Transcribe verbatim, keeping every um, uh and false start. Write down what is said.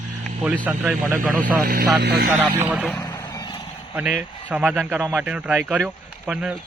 Police તંત્રએ મને ઘણો સહ- સાથ સહકાર આપ્યો હતો અને સમાધાન કરવા માટેનો ટ્રાય કર્યો, પણ.